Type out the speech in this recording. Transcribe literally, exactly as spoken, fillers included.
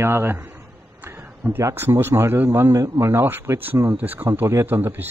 Jahre. Und die Achsen muss man halt irgendwann mal nachspritzen und das kontrolliert dann der Besitzer.